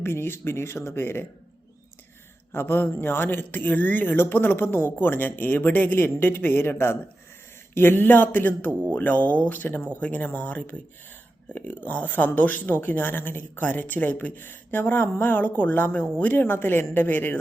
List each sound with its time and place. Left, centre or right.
0.0 s speech: left
2.5 s speech: left